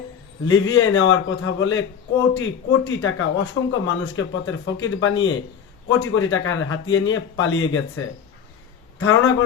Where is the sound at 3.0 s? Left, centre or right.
Left.